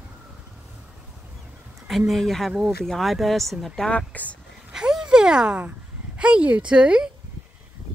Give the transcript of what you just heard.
And there you have all the ibis and the ducks. Hey there! Hey you two!